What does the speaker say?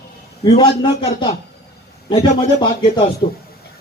विवाद न करता याच्यामध्ये भाग घेत असतो.